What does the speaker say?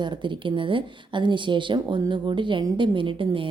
ചേർത്തിരിക്കുന്നത്. അതിനുശേഷം ഒന്നുകൂടി 2 മിനിറ്റ് നേരം.